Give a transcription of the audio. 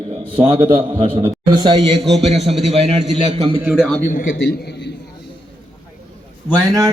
സ്വാഗത ഭാഷണ. വ്യവസായി ഏകോപന സമിതി വയനാട് ജില്ലാ കമ്മിറ്റിയുടെ ആഭിമുഖ്യത്തിൽ വയനാട്.